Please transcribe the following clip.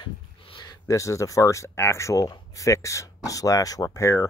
This is the first actual fix slash repair.